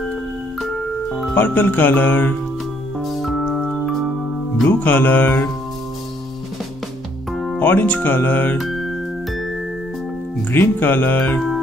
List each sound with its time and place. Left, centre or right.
0.6 s music: centre
1.3 s speech: left
3.0 s music: centre
3.4 s music: centre
3.7 s music: centre
4.6 s speech: left
7.5 s speech: left
8.5 s music: centre
10.5 s speech: left